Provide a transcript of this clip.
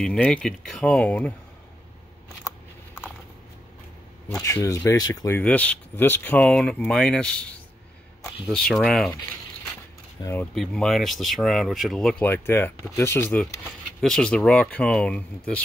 Naked cone, which is basically this cone minus the surround. Now it'd be minus the surround, which it'll look like that. But this is the raw cone. This